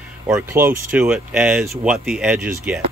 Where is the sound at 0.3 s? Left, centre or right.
Centre.